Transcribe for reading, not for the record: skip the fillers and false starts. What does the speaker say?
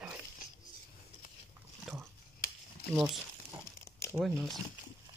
Давай. Да. Нос. Твой нос.